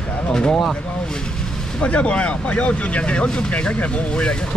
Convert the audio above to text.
大哥啊！这摆无来啊，摆晓就食者，阮就食起来无话来。